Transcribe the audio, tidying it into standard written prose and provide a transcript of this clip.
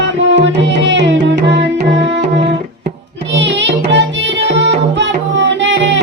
నేను నాన్న, నీ ప్రతిరూపము.